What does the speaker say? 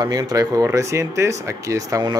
También trae juegos recientes. Aquí está uno.